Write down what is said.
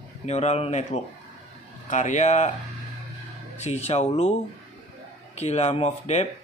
Neural Network karya Shichao Lu, Kilamov Deb,